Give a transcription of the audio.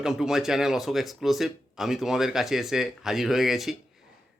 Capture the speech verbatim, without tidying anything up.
Welcome to my channel Ashok Exclusive. আমি তোমাদের কাছে এসে হাজির হয়ে গেছি।